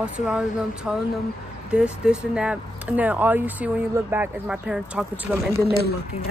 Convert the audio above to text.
Surrounding them, telling them this, this, and that. And then all you see when you look back is my parents talking to them, and then they're looking.